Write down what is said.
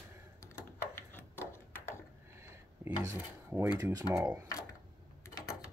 He's way too small.